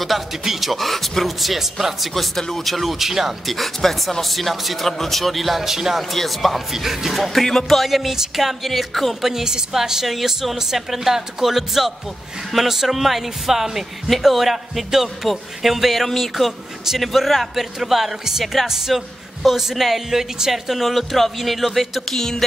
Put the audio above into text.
D'artificio, spruzzi e sprazzi queste luci allucinanti, spezzano sinapsi tra bruciori lancinanti e sbanfi di fuoco. Prima o poi gli amici cambiano e le compagnie si sfasciano. Io sono sempre andato con lo zoppo, ma non sarò mai l'infame, né ora né dopo. E un vero amico ce ne vorrà per trovarlo, che sia grasso o snello, e di certo non lo trovi nell'ovetto Kinder.